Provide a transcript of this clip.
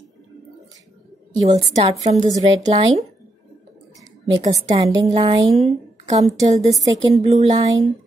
You will start from this red line, make a standing line, come till the second blue line.